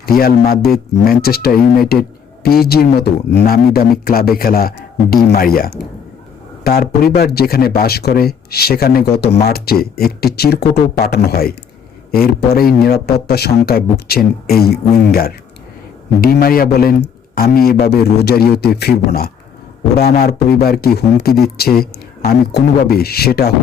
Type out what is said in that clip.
Real Madrid, Manchester United, পিএসজির মতো নামি দামি ক্লাবে খেলা ডি মারিয়া। তার পরিবার যেখানে বাস করে সেখানে গত মার্চে একটি চিরকুটও পাঠানো হয়। এরপরেই নিরাপত্তা শঙ্কায় ভুগছেন এই উইঙ্গার। ডি মারিয়া বলেন, আমি এভাবে রোজারিওতে ফিরব না। ওরা আমার পরিবারকে হুমকি দিচ্ছে, আমি কোনোভাবে সেটা।